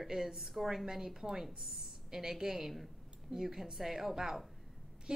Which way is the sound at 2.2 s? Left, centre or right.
Centre.